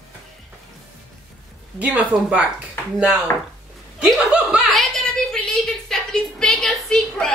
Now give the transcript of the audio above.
Give my phone back now. Give my phone back! We're gonna be relieving Stephanie's biggest secret.